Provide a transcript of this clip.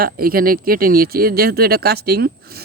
এখানে কেটে নিয়েছি, যেহেতু এটা কাস্টিং।